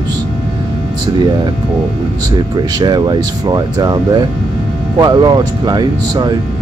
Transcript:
To the airport. We can see a British Airways flight down there. Quite a large plane, so.